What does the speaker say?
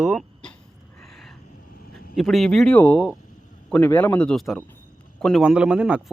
ఇప్పుడు ఈ వీడియో కొన్ని వేల మంది చూస్తారు, కొన్ని వందల మంది నాకు.